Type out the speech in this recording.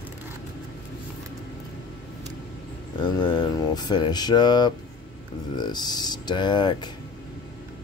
And then we'll finish up the stack.